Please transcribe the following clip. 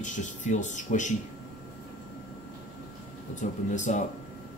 Just feels squishy. Let's open this up.